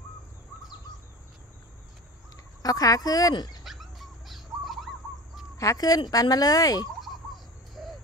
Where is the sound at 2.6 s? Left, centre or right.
Left.